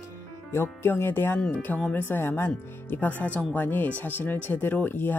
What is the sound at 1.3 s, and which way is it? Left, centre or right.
Speech, centre.